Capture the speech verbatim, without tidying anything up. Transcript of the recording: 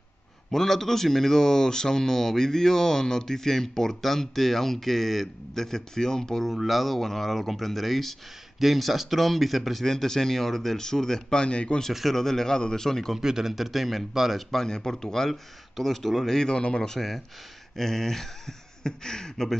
Bueno, hola a todos, bienvenidos a un nuevo vídeo. Noticia importante, aunque decepción por un lado, bueno, ahora lo comprenderéis. James Astrom, vicepresidente senior del sur de España y consejero delegado de Sony Computer Entertainment para España y Portugal. Todo esto lo he leído, no me lo sé, ¿eh? Eh, no.